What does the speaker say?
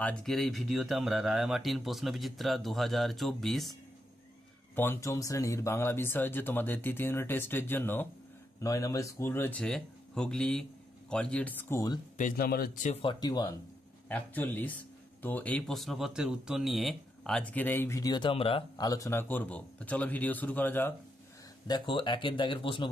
আজকের এই ভিডিওতে আমরা রায়মার্টিন প্রশ্নবিচিত্রা 2024 পঞ্চম শ্রেণীর বাংলা বিষয়ে যে তোমাদের তৃতীয় ইউনিট টেস্টের জন্য 9 নম্বর স্কুল রয়েছে Hooghly collegiate school, page number হচ্ছে 41, 41। তো এই প্রশ্নপত্রের উত্তর নিয়ে আজকের এই ভিডিওতে আমরা আলোচনা করব। তো চলো ভিডিও শুরু করা যাক। দেখো, একের দাগের প্রশ্ন।